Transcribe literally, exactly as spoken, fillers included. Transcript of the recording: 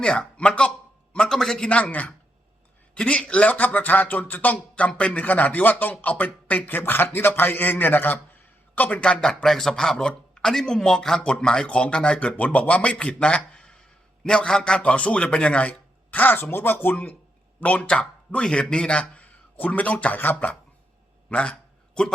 เนี่ยมันก็มันก็ไม่ใช่ที่นั่งไง ทีนี้แล้วถ้าประชาชนจะต้องจำเป็นถึงขนาดที่ว่าต้องเอาไปติดเข็มขัดนิรภัยเองเนี่ยนะครับ ก็เป็นการดัดแปลงสภาพรถ อันนี้มุมมองทางกฎหมายของทนายเกิดผลบอกว่าไม่ผิดนะ แนวทางการต่อสู้จะเป็นยังไง ถ้าสมมุติว่าคุณโดนจับด้วยเหตุนี้นะ คุณไม่ต้องจ่ายค่าปรับ นะคุณ